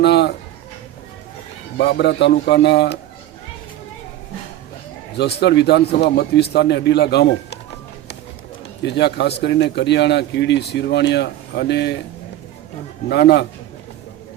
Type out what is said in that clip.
બાબરા તાલુકાના જસદણ વિધાનસભા મત વિસ્તારને અડીલા ગામો કે જ્યાં ખાસ કરીને કરિયાણા, કીડી, શિરવાણિયા અને નાના.